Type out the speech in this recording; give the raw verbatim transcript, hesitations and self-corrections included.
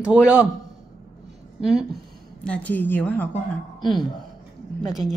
Thui luôn. Ừ. Là chì nhiều quá hả cô hả? Ừ. Mà.